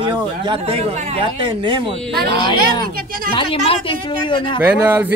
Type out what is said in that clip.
Ya tengo, ya tenemos. Nadie más te ha incluido nada. Bueno, al